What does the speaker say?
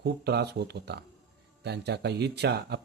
खूप त्रास होत होता. त्यांच्या काही इच्छा.